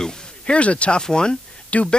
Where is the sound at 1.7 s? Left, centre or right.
Left.